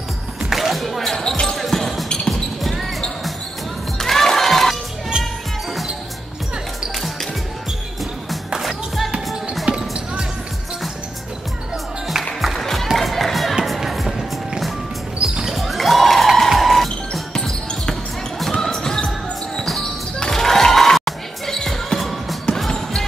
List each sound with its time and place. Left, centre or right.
0.5 s music: centre
1.1 s basketball bounce: centre
1.6 s basketball bounce: centre
4.0 s crowd: centre
8.5 s music: centre
9.7 s basketball bounce: right
12.4 s music: centre
15.5 s basketball bounce: centre
20.2 s music: centre
21.9 s music: centre
22.7 s basketball bounce: centre